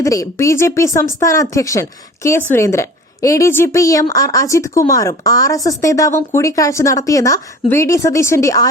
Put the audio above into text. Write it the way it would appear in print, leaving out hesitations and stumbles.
BJP സംസ്ഥാന അധ്യക്ഷൻ K Surendran. ADGP MR Ajith കുമാറും RSS നേതാവും കൂടിക്കാഴ്ച നടത്തിയെന്ന VD സതീശന്റെ.